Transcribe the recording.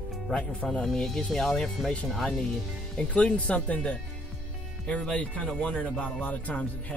Right in front of me. It gives me all the information I need, including something that everybody's kind of wondering about a lot of times.